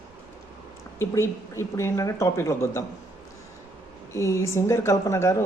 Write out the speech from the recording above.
ఇప్పుడు ఏంటంటే టాపిక్లోకి వద్దాం. ఈ సింగర్ కల్పన గారు.